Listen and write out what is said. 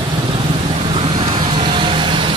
(no speech)